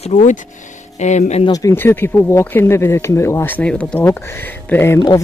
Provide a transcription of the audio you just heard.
Road, and there's been two people walking. Maybe they came out last night with their dog, but.